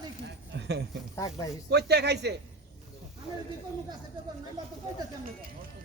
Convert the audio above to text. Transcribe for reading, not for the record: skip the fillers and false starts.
থাক ভাই। কইতে খাইছে।